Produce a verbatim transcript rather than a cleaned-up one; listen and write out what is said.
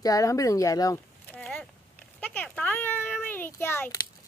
Chơi nó không biết đường về luôn. À, chắc là tối nó mới đi chơi.